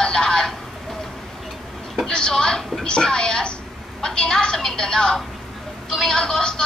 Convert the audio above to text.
Lahat. Luzon, Visayas, pati na sa Mindanao. Tuwing Agosto.